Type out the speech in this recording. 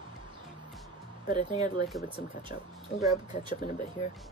But I think I'd like it with some ketchup. I'll grab ketchup in a bit here.